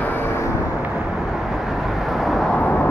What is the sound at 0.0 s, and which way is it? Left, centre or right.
Vehicle, left.